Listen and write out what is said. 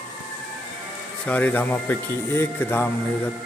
चारही धामापैकी एक धाम म्हणजे.